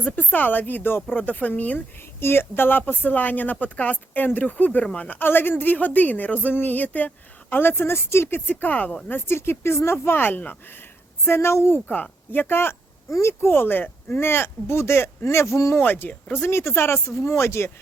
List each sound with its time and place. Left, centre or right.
0.0 s speech: left
2.2 s speech: left
11.3 s speech: left
11.9 s speech: left
13.1 s speech: left
15.8 s speech: left